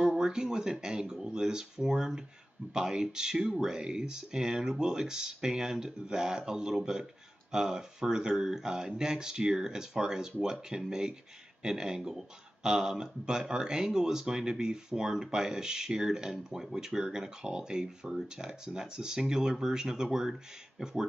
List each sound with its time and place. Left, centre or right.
0.0 s speech: centre